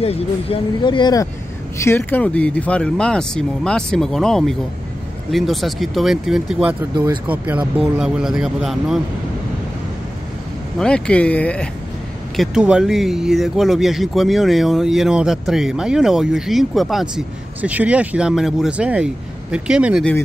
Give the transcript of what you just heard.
10-12 anni di carriera, cercano di fare il massimo, massimo economico. Lindo sta scritto 20-24 dove scoppia la bolla quella di Capodanno. Non è che tu vai lì, quello via 5 milioni e gliene da 3, ma io ne voglio 5, anzi se ci riesci dammene pure 6, perché me ne devi